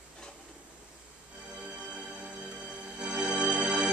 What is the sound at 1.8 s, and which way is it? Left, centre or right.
Music, right.